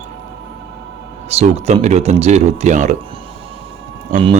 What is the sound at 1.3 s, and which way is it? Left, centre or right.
Speech, right.